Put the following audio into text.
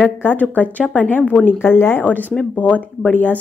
का जो कच्चापन है वो निकल जाए और इसमें बहुत ही बढ़िया।